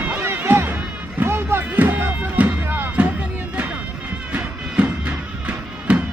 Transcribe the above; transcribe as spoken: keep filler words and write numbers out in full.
Hadi Efe. Gol bastırıyor kalksana oğlum ya. Serkan'ın yanında kal.